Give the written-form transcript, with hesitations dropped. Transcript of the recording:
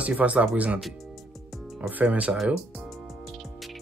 Sifas la prezante. M ap fèmen sa yo.